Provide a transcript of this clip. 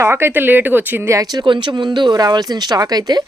Stock అయితే లేట్గా వచ్చింది. యాక్చువల్ కొంచెం ముందు రావాల్సిన స్టాక్ అయితే.